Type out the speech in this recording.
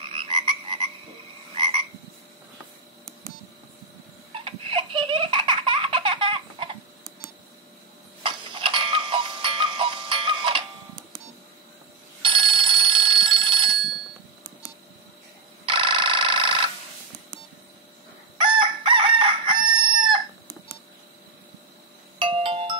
(no speech)